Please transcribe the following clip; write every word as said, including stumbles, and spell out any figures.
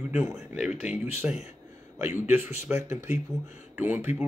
You doing and everything you saying. By you disrespecting people, doing people